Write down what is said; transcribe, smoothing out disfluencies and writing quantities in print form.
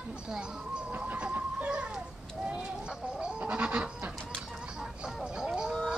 对。